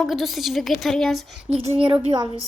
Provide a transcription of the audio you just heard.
Mogę dostać wegetarian, nigdy nie robiłam, więc.